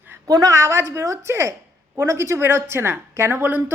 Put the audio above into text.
কোনো আওয়াজ বেরোচ্ছে? কোনো কিছু বেরোচ্ছে না। কেন বলুন তো?